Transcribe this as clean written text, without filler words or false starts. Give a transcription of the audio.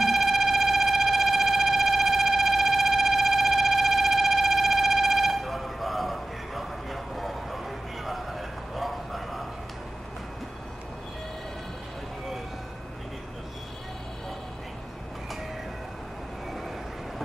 (no speech)